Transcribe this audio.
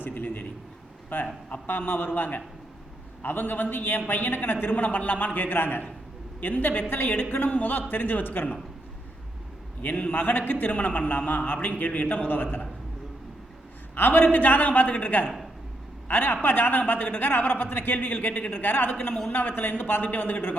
விஷயத்துலையும் சரி. இப்போ அப்பா அம்மா வருவாங்க, அவங்க வந்து என் பையனுக்கு நான் திருமணம் பண்ணலாமான்னு கேட்குறாங்க. எந்த வெத்தலை எடுக்கணும் முதல் தெரிஞ்சு வச்சுக்கிறணும். என் மகனுக்கு திருமணம் பண்ணலாமா அப்படின்னு கேள்வி கேட்டால் முதல் வெத்தலை. அவருக்கு ஜாதகம் பார்த்துக்கிட்டு இருக்காரு. அரே அப்பா ஜாதகம் பார்த்துக்கிட்டு இருக்காரு, அவரை பற்றின கேள்விகள் கேட்டுக்கிட்டு இருக்காரு. அதுக்கு நம்ம உண்ணா வெத்தலை இருந்து பார்த்துக்கிட்டே வந்துக்கிட்டு இருக்கோம்.